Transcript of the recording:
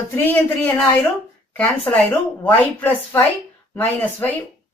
3 and 3 என்ன ஆயிரும்? Cancel ஆயிரும். Y plus 5 minus 5.